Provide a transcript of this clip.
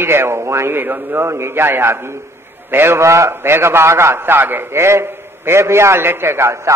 တဲ့ဝင်၍တော့မျောနေကြရပြီ။ဘယ်ကဘာကစခဲ့တယ်၊ဘယ်ဘုရားလက်ထက်ကစ